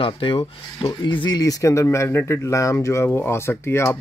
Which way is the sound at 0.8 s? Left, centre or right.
Left.